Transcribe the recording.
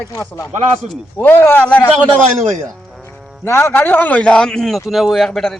ওয়ালাইকুম আসসালাম। ভালা আছইন নি? ও, আল্লাহ। কিতা কথা ভাই, ভাইয়া? না, গাড়ি অখান লইলাম নতুন, ও এক বেটারে।